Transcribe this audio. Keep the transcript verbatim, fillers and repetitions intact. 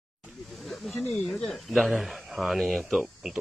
Di sini aja. Dah dah. Ha, ni untuk untuk.